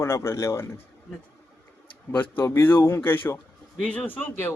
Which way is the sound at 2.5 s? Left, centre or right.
Left.